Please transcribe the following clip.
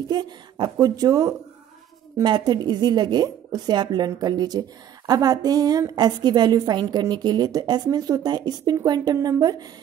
ठीक है, आपको जो मेथड इजी लगे उसे आप लर्न कर लीजिए। अब आते हैं हम एस की वैल्यू फाइंड करने के लिए। तो एस मीन्स होता है spin quantum number.